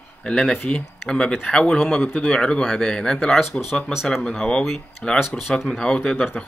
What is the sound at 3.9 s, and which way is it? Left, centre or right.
Speech, centre.